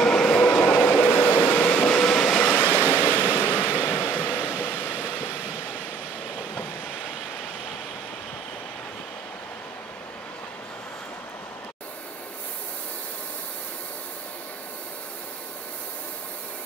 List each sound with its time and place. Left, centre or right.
0.0 s train: centre
0.7 s train: left; by 2.5 s centre
2.5 s waves: left
3.3 s vehicle: left
4.1 s train: left